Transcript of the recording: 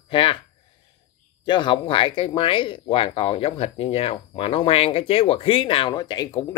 Ha. Chứ không phải cái máy hoàn toàn giống hệt như nhau, mà nó mang cái chế hòa khí nào nó chạy cũng.